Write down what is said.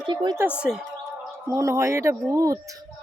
কি কইতাছে? মনে হয় এটা ভূত।